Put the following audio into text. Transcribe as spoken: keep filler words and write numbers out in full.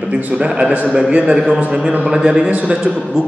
Penting sudah ada sebagian dari kaum muslimin mempelajarinya, sudah cukup.